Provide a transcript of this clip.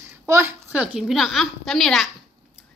โอ้ย เคยกินพี่น้อง เอ้า จำนี่แหละ